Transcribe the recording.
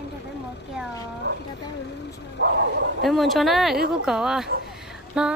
Bé muốn cho nó ư cô có nó.